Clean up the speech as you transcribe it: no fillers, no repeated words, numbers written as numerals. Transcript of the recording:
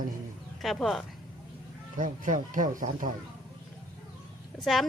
นี่ ค่ะพ่อ แถวสามไทย สาม